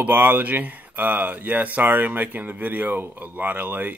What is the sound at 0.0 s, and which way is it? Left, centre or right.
Speech, right.